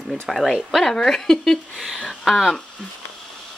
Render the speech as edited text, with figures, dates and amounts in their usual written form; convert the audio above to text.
Twilight, whatever.